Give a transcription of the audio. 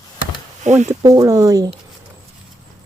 อ้วนจุปุ๊เลย